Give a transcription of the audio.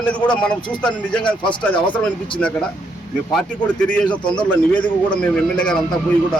అనేది కూడా మనం చూస్తాను. నిజంగా ఫస్ట్ అది అవసరం అనిపించింది. అక్కడ మీ పార్టీ కూడా తెలియజేసిన తొందరలో నివేదిక కూడా మేము ఎమ్మెల్యే గారు అంతా పోయి కూడా.